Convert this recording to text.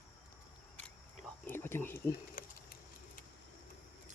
รอบนี้ก็ยังเห็น